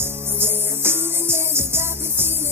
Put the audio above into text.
The way I'm feeling, yeah, you got me feeling.